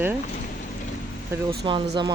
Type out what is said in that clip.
Tabii Osmanlı zamanı.